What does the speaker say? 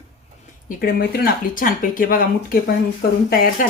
इकडे मैत्रीण आपली छानपैकी बघा मुटके पण करून तयार झाले.